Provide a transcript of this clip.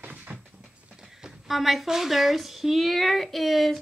On my folders, here is